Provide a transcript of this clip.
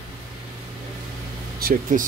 Check this